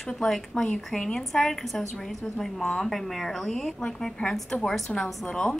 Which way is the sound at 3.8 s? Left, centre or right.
Centre.